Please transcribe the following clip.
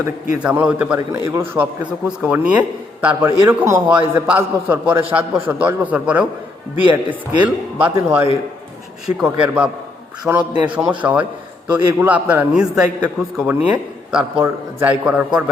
কি ঝামেলা হইতে পারে কিনা, এগুলো সব কিছু খোঁজখবর নিয়ে তারপর এরকমও হয় যে 5 বছর পরে, 7 বছর, 10 বছর পরেও B Ed skill বাতিল হয় শিক্ষকের বা সনদ নিয়ে সমস্যা হয়। তো এগুলো আপনারা নিজ দায়িত্বে খোঁজখবর নিয়ে তারপর যাই করার করবেন।